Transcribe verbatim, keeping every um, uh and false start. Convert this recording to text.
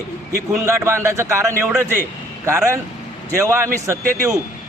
ही खूनगाठ बांधायचं कारण एवढंच आहे, कारण जेव्हा आम्ही सत्तेत येऊ.